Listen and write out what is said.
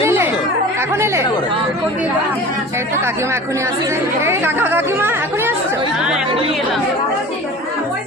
এলে? এখন এলে? এই তো কাকিমা এখনই আসছে। এই কাকা কাকিমা এখনই আসছে।